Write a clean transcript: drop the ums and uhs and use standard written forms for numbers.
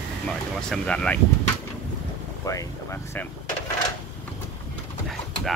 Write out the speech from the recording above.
Mở cho các bác xem dàn lạnh, quay cho bác xem. Đây, dàn.